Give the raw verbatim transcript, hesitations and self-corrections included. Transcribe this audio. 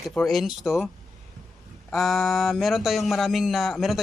four inch to. Uh, meron tayong maraming na meron tayong